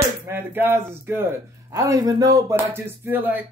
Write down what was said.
Man, the guys is good. I don't even know, but I just feel like.